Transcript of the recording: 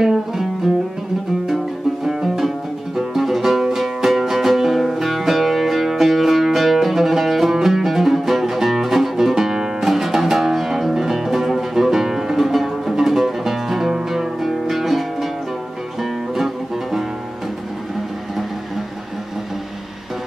(no speech)